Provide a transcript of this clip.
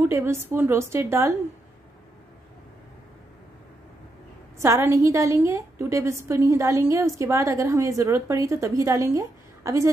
2 tablespoon roasted दाल, सारा नहीं डालेंगे, 2 टेबलस्पून ही डालेंगे। उसके बाद अगर हमें ज़रूरत पड़ी तो तभी डालेंगे। अब इसे